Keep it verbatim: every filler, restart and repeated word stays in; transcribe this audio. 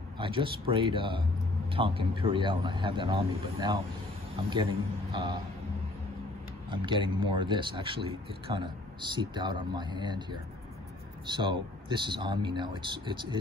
I just sprayed uh, Tonka Imperiale, and I have that on me, but now I'm getting uh, I'm getting more of this. Actually, it kind of seeped out on my hand here. So this is on me now. It's it's.